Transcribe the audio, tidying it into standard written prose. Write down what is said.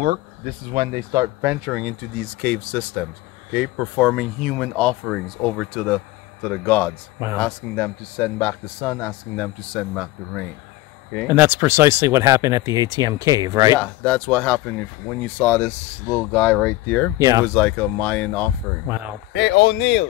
Work, this is when they start venturing into these cave systems, okay, performing human offerings over to the gods, Wow. Asking them to send back the sun, asking them to send back the rain. Okay? And that's precisely what happened at the ATM cave, right? Yeah, that's what happened when you saw this little guy right there. Yeah. It was like a Mayan offering. Wow. Hey, O'Neill.